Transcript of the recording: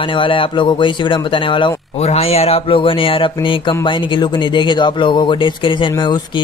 आने वाला है, आप लोगों को इस वीडियो में बताने वाला हूँ। और हाँ यार, आप लोगों ने यार अपनी कंबाइन की लुक नहीं देखी तो आप लोगों को डिस्क्रिप्शन में उसकी।